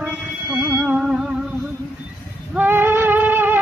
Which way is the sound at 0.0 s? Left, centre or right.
Centre.